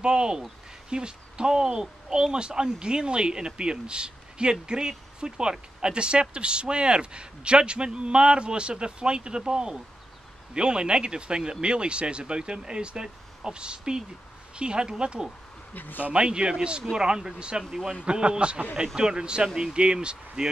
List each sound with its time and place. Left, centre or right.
0.0 s speech: right
15.7 s speech: left
16.1 s speech: right